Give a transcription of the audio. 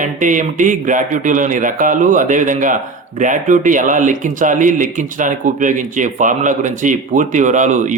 అంటే ఏమిటి, గ్రాట్యుటీలోని రకాలు, అదేవిధంగా గ్రాట్యుటీ ఎలా లెక్కించాలి, లెక్కించడానికి ఉపయోగించే ఫార్ములా గురించి పూర్తి వివరాలు ఈ